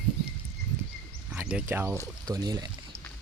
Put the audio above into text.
เดี๋ยวจะเอาตัวนี้แหละ